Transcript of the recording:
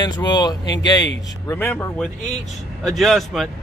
Will engage. Remember, with each adjustment,